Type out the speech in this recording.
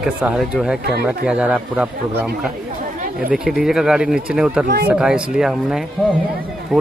के सहारे जो है कैमरा किया जा रहा है पूरा प्रोग्राम का। ये देखिए डीजे का गाड़ी नीचे नहीं उतर सका, इसलिए हमने।